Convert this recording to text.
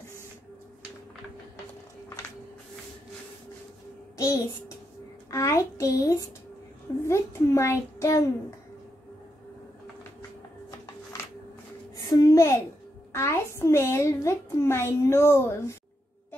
Taste. I taste with my tongue. Smell. I smell with my nose.